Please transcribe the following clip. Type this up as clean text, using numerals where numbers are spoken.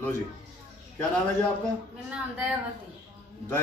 लो जी, क्या नाम है जी आपका? मेरा नाम दयावती।